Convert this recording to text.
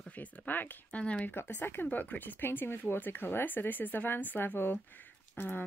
Is at the back. And then we've got the second book, which is Painting with Watercolour. So this is advanced level.